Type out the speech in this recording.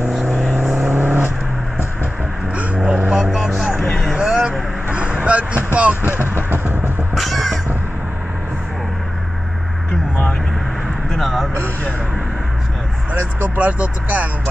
Esquece. Opa, opa, opa. Esquece. Dá pipoca. Que máquina. Não tem nada a ver o que era. Esquece. Parece que compraste outro carro, mano.